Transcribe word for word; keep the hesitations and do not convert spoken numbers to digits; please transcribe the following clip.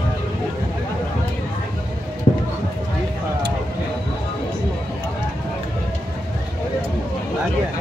Lagi ya.